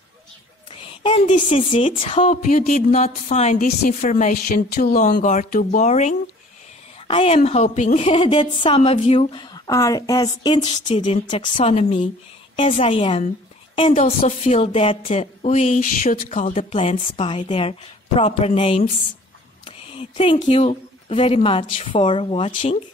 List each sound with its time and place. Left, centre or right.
0.7 s a woman's voice: left